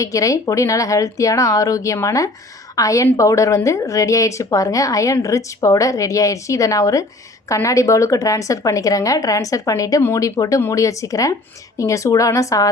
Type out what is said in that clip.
கீரை பொடி நல்லா ஹெல்த்தியான ஆரோக்கியமான அயன் பவுடர் வந்து ரெடி ஆயிடுச்சு பாருங்கள். Iron rich powder ready ஆயிடுச்சு. இதை நான் ஒரு கண்ணாடி பவுலுக்கு ட்ரான்ஸ்ஃபர் பண்ணிக்கிறேங்க. ட்ரான்ஸ்ஃபர் பண்ணிவிட்டு மூடி போட்டு மூடி வச்சுக்கிறேன். நீங்கள் சூடான.